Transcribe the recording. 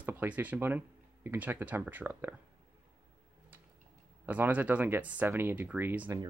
The PlayStation button, you can check the temperature up there. As long as it doesn't get 70 degrees, then you're